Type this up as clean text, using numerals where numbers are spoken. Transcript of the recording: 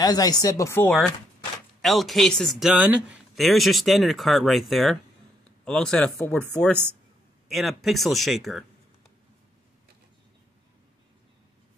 As I said before, L case is done. There's your standard cart right there, alongside a forward force and a pixel shaker.